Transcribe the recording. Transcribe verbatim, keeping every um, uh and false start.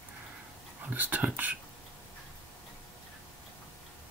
I'll just touch.